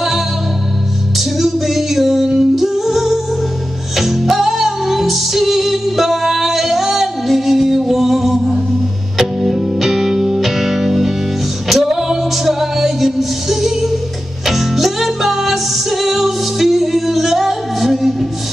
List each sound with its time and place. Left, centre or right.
1.4 s music: centre